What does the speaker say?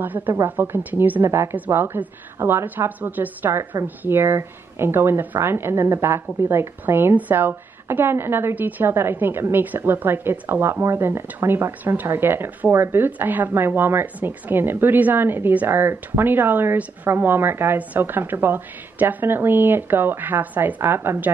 Love that the ruffle continues in the back as well, because a lot of tops will just start from here and go in the front, and then the back will be like plain. So again, another detail that I think makes it look like it's a lot more than 20 bucks from Target. For boots, I have my Walmart snakeskin booties on. These are $20 from Walmart, guys. So comfortable. Definitely go half size up. I'm